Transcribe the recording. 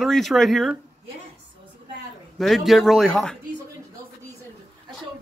Batteries right here? Yes, those are the batteries. They'd get really hot. The diesel engine. Those are the diesel engines. I showed.